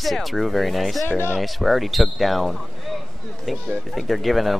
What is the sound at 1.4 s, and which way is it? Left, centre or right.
Speech, centre.